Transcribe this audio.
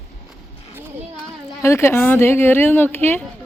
അത് അതേ കയറിയത് നോക്കിയേ.